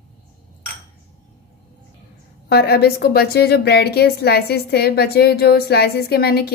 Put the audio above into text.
और अब इसको बचे जो ब्रेड के स्लाइसेस थे, बचे जो स्लाइसेस के मैंने किए।